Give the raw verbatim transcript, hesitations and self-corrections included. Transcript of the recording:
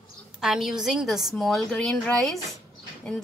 I am using the small grain rice in